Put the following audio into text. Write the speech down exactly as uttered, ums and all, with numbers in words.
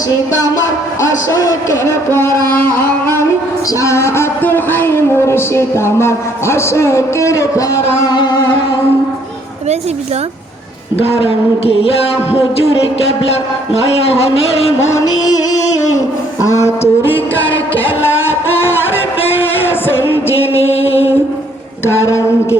আমার আশেকের পরাণ, শাহ আব্দুল হাই মুর্শিদ আমার আশেকের পরাণ। গারঙ্কিয়া হুজুর কেবলা নয়নের মনি, আতুরিকার খেলা পর পেয়েছেন যিনি। গারঙ্কি।